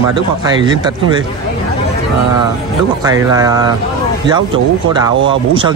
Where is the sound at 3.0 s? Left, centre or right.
Centre.